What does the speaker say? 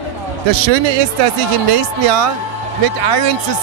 Das Schöne ist, dass ich im nächsten Jahr mit Iron zusammen